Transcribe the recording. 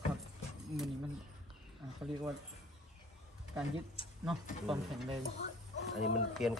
ครับ มันนี่มันเขาเรียกว่าการยึดเนาะ ความแข็งแรง อันนี้มันเปลี่ยน